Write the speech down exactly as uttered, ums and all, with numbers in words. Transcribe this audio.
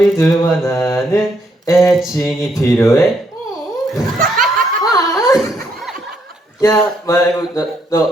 너희들과 나는 애칭이 필요해. 야 말고 너, 너.